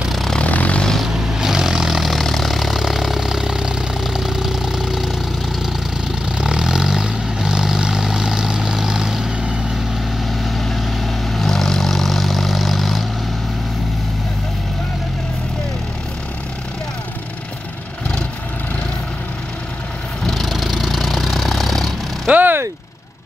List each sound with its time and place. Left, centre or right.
0.1 s vehicle: centre
0.4 s vehicle: left
1.0 s vehicle: centre
6.2 s vehicle: centre
10.4 s vehicle: centre
20.2 s vehicle: centre
22.3 s a sound: right